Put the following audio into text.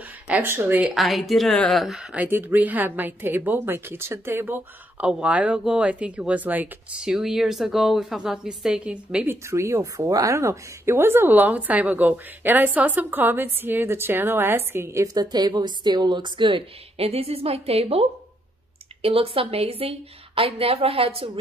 Actually, I did rehab my table, my kitchen table, a while ago. I think it was like 2 years ago, if I'm not mistaken, maybe 3 or 4, I don't know. It was a long time ago. And I saw some comments here in the channel asking if the table still looks good. And this is my table. It looks amazing. I never had to